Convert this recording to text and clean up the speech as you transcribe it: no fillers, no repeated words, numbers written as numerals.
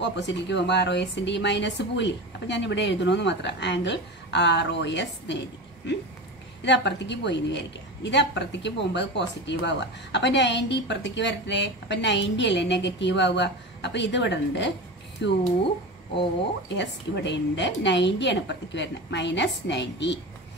ഓപ്പോസിറ്റിലേക്ക് പോകുമ്പോൾ ROSന്റെ ഈ മൈനസ് പോയില്ലേ? അപ്പം ഞാൻ ഇവിടെ എഴുതണമെന്ന് മാത്രം, ആംഗിൾ ROS എഴുതി. ഇത് അപ്പുറത്തേക്ക് പോയി എന്ന് വിചാരിക്കുക. ഇത് അപ്പുറത്തേക്ക് പോകുമ്പോൾ പോസിറ്റീവ് ആവുക. അപ്പം 90 ഇപ്പുറത്തേക്ക് വരട്ടെ, അപ്പം 90 അല്ലേ നെഗറ്റീവ് ആവുക. അപ്പം ഇത് ഇവിടെ ഉണ്ട്, QOS ഇവിടെ ഉണ്ട്, 90 ആണ് ഇപ്പുറത്തേക്ക് വരുന്നത്, -90.